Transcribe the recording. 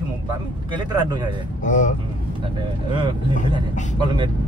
မိၢ်ပၢ် ကဲလၢသရၣ်ဒိၣ်ညါယဲ, လဲၤလဲၤ ကွၢ်လၢမဲာ်